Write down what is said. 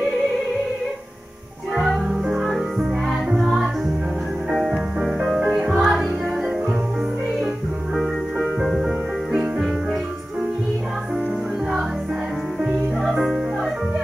Don't understand our change. We hardly know the things we do. We think they used to need us, to love us and to lead us, but